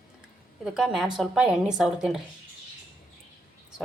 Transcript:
ಇದಕ್ಕೆ ಮ್ಯಾಲೆ ಸ್ವಲ್ಪ ಎಣ್ಣೆ ಸವರ್ತೀನಿ ರೀ.